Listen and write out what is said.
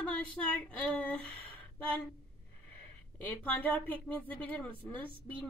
Arkadaşlar ben pancar pekmezi bilir misiniz? Bilmiyorum.